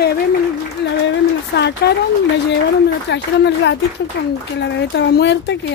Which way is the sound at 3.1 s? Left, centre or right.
Left.